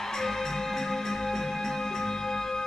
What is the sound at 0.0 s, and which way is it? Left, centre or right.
Music, centre.